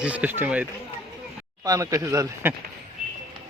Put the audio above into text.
System आहे. पानं कसे झाले?